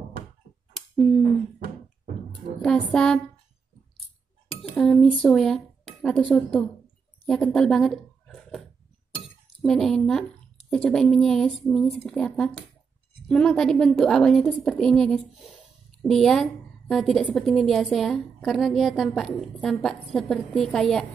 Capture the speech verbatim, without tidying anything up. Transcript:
Hmm, rasa uh, miso ya, atau soto ya, kental banget dan enak. Saya cobain mie-nya ya guys, mie-nya seperti apa. Memang tadi bentuk awalnya itu seperti ini ya guys. Dia uh, tidak seperti mie biasa ya, karena dia tampak tampak seperti kayak.